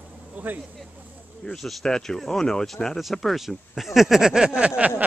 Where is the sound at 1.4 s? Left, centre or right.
Centre.